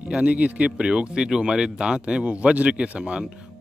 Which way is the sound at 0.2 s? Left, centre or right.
Right.